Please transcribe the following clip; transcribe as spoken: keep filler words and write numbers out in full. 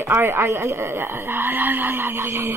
Alright, alright, alright, alright, alright, alright, alright.